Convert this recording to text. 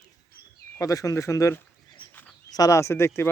কত সুন্দর সুন্দর চারা আছে দেখতে।